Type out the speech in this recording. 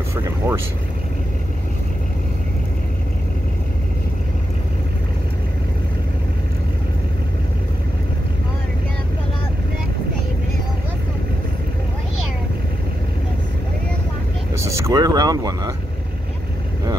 A freaking horse. Oh, they're gonna put up next table. This one's square. The square locket. It's a square round one, huh? Yep. Yeah.